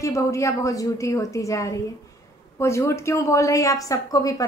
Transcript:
कि बहुरिया बहुत झूठी होती जा रही है। वो झूठ क्यों बोल रही है आप सबको भी पता।